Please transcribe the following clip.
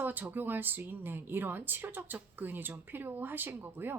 적용할 수 있는 이런 치료적 접근이 좀 필요하신 거고요.